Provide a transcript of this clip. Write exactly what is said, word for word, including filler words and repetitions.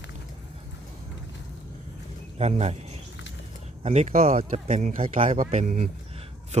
ด้านใน อันนี้ก็จะเป็นคล้ายๆว่าเป็น